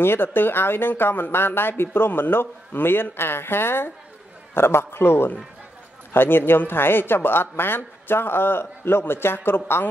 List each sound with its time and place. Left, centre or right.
0.0 s a man's voice: left